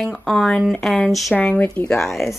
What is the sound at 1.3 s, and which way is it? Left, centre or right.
Speech, left.